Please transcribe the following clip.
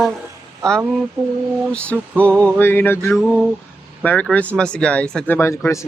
Ang puso ko'y naglu. Merry Christmas, guys. Merry Christmas.